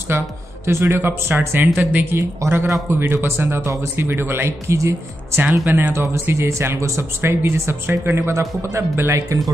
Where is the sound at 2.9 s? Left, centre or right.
Right.